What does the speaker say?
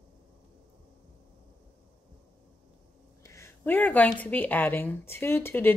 We are going to be adding two 2-digit